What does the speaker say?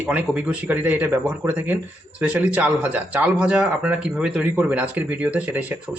অনেক অভিজ্ঞ শিকারীরা এটা ব্যবহার করে থাকেন, স্পেশালি চাল ভাজা। চাল ভাজা আপনারা কীভাবে তৈরি করবেন আজকের ভিডিওতে সেটাই।